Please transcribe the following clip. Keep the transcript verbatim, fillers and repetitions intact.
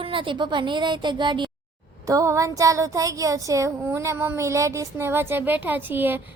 નથી પપ્પા, નિરાંતે ગાડી. તો હવન ચાલુ થઈ ગયો છે. હું ને મમ્મી લેડીઝને વચ્ચે બેઠા છીએ.